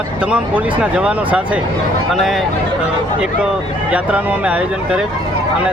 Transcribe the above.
તમામ પોલીસના જવાનો સાથે અને એક યાત્રાનું અમે આયોજન કરેલ અને.